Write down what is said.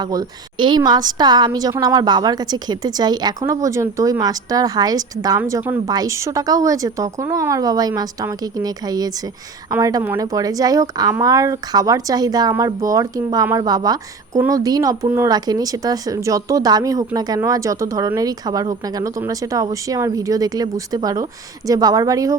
পাগল। এই মাছটা আমি যখন আমার বাবার কাছে খেতে চাই, এখনও পর্যন্ত ওই মাছটার হায়েস্ট দাম যখন 2200 টাকাও হয়েছে, তখনও আমার বাবা এই মাছটা আমাকে কিনে খাইয়েছে, আমার এটা মনে পড়ে। যাই হোক, আমার খাবার চাহিদা আমার বর কিংবা আমার বাবা কোনো দিন অপূর্ণ রাখেনি, সেটা যত দামি হোক না কেন আর যত ধরনেরই খাবার হোক না কেন। তোমরা সেটা অবশ্যই আমার ভিডিও দেখলে বুঝতে পারো যে বাবার বাড়ি হোক।